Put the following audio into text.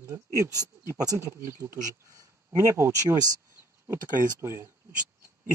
Да? И по центру прилепил тоже. У меня получилась вот такая история. Значит,